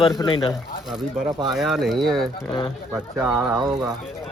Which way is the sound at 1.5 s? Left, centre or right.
Centre.